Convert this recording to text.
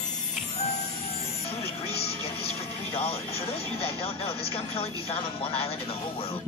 Flew to Greece to get this for $3. For those of you that don't know, this gum can only be found on one island in the whole world.